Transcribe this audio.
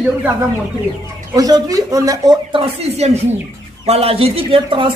Je vous avais montré. Aujourd'hui, on est au 36e jour. Voilà, j'ai dit bien 36.